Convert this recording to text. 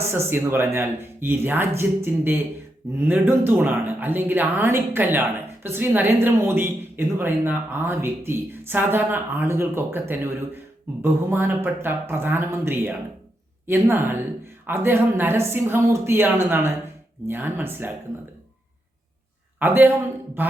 RSS എന്ന് പറഞ്ഞാൽ ഈ രാജ്യത്തിന്റെ നെടുംതൂണാണ്, അല്ലെങ്കിൽ ആണിക്കല്ലാണ്. ഇപ്പം ശ്രീ നരേന്ദ്രമോദി എന്ന് പറയുന്ന ആ വ്യക്തി സാധാരണ ആളുകൾക്കൊക്കെ തന്നെ ഒരു ബഹുമാനപ്പെട്ട പ്രധാനമന്ത്രിയാണ്. എന്നാൽ അദ്ദേഹം നരസിംഹമൂർത്തിയാണെന്നാണ് ഞാൻ മനസ്സിലാക്കുന്നത്. അദ്ദേഹം